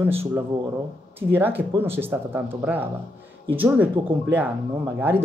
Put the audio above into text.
Sul lavoro ti dirà che poi non sei stata tanto brava. Il giorno del tuo compleanno, magari.